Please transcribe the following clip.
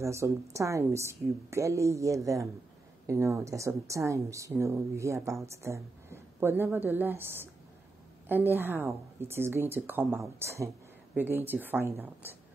Sometimes you barely hear them, you know, there's sometimes, you know, you hear about them. But nevertheless, anyhow, it is going to come out. We're going to find out.